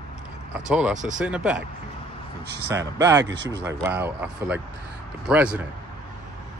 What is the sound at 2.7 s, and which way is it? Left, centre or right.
Speech, centre.